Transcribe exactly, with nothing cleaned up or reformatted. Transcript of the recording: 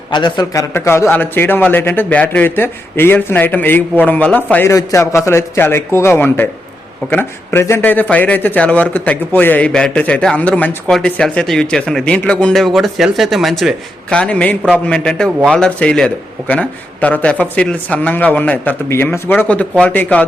అది అసలు కరెక్ట్ కాదు. అలా చేయడం వల్ల ఏంటంటే బ్యాటరీ అయితే వేయాల్సిన ఐటమ్ వేయకపోవడం వల్ల ఫైర్ వచ్చే అవకాశాలు అయితే చాలా ఎక్కువగా ఉంటాయి, ఓకేనా? ప్రెసెంట్ అయితే ఫైర్ అయితే చాలా వరకు తగ్గిపోయాయి. బ్యాటరీస్ అయితే అందరూ మంచి క్వాలిటీ సెల్స్ అయితే యూజ్ చేస్తున్నారు. దీంట్లో ఉండేవి కూడా సెల్స్ అయితే మంచివే, కానీ మెయిన్ ప్రాబ్లం ఏంటంటే వాలర్ చేయలేదు, ఓకేనా? తర్వాత ఎఫ్ఎఫ్సీలు సన్నంగా ఉన్నాయి. తర్వాత బిఎంఎస్ కూడా కొద్ది క్వాలిటీ కాదు.